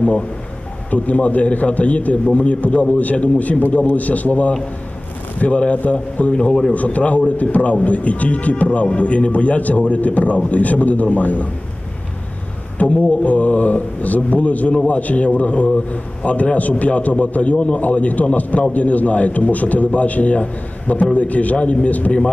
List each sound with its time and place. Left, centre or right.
0.8 s a man's voice: left
6.3 s a man's voice: centre
6.7 s a man's voice: left
12.9 s a man's voice: left